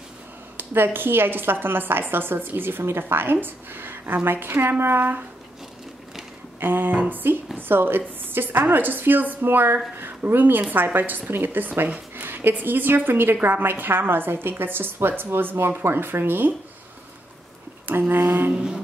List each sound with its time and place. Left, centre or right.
0.6 s a woman's voice: right
6.6 s a sound: right
7.5 s a woman's voice: right
10.2 s a sound: right
10.7 s a woman's voice: right
11.3 s a sound: right
12.2 s a woman's voice: right
17.8 s a woman's voice: right
18.5 s music: centre